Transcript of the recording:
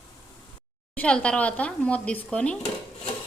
నిమిషాల తర్వాత మూత తీసుకొని.